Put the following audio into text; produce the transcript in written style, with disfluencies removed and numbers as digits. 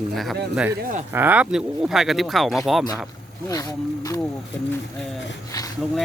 นะครับได้ครับนี่อู้พายกระติบเข่ามาพร้อมนะครับ หมู่ผมอยู่เป็น โรงแรม